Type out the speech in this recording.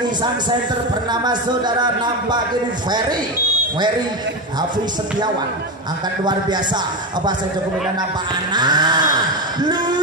Sang center bernama saudara nampak ini Ferry Hafiz Setiawan, angkat luar biasa. Apa saya cukup dan nampak anak.